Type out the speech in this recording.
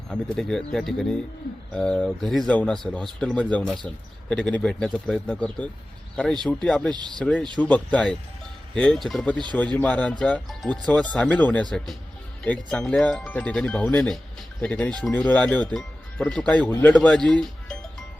आम्ही त्या ठिकाणी घरी जाऊन असेल, हॉस्पिटलमध्ये जाऊन असेल, त्या ठिकाणी भेटण्याचा प्रयत्न करतोय. कारण शेवटी आपले सगळे शिवभक्त आहेत. हे छत्रपती शिवाजी महाराजांचा उत्सवात सामील होण्यासाठी एक चांगल्या त्या ठिकाणी भावनेने त्या ठिकाणी शिवनेरीवर आले होते, परंतु काही हुल्लडबाजी.